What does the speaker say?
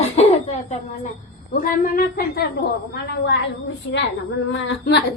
Mana, bukan mana kan ta dor, mana wa lu sila na mana ma.